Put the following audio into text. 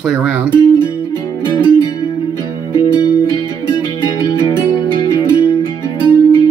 Play around.